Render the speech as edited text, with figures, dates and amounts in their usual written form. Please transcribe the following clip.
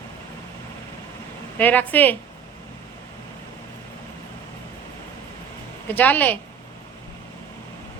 రే రక్సీ, చాలే.